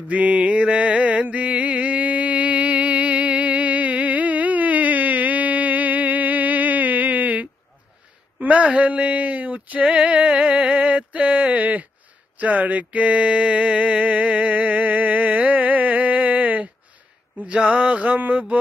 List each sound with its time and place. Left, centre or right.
0.1 s mantra: right
8.4 s speech: right
10.0 s music: right
10.7 s a sound: right